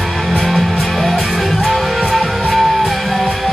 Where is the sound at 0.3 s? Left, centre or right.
Centre.